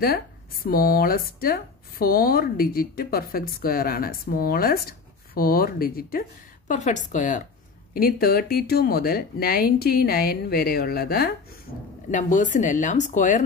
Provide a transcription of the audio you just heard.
ഇത് smallest 4 digit perfect square ആണ്. Smallest 4 digit perfect square. ഇനി 32 മുതൽ 99 വരെയുള്ളത് നമ്പേഴ്സിനെല്ലാം സ്ക്വയർ.